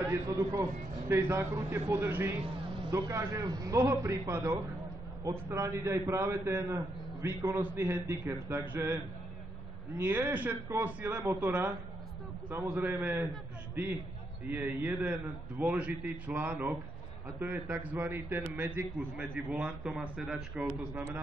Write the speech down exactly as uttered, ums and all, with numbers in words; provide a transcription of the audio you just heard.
Jednoducho v tej zákrute podrží, dokáže v mnoho prípadoch odstrániť aj práve ten výkonnostný handicap. Takže nie je všetko o sile motora. Samozrejme vždy je jeden dôležitý článok a to je takzvaný ten medzikus medzi volantom a sedačkou, to znamená